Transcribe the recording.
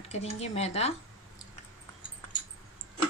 करेंगे मैदा।